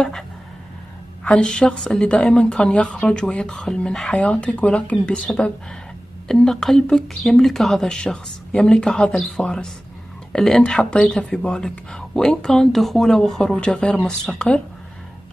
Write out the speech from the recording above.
عن الشخص اللي دائما كان يخرج ويدخل من حياتك، ولكن بسبب أن قلبك يملك هذا الشخص، يملك هذا الفارس اللي أنت حطيته في بالك، وإن كان دخوله وخروجه غير مستقر.